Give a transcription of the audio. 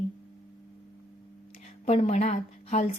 पण मनात हालचाल.